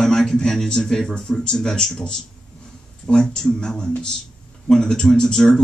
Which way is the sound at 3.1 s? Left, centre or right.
Centre.